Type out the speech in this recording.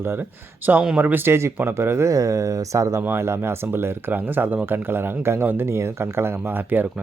சொல்கிறாரு. ஸோ அவங்க மறுபடியும் ஸ்டேஜுக்கு போன பிறகு சாரதாம்மா எல்லாமே அசம்பிளில் இருக்கிறாங்க. சாரதாம்மா கண் கலங்குறாங்க. கங்கா வந்து நீ எதுவும் கண் கலங்காமல் ஹாப்பியாக இருக்கணும்.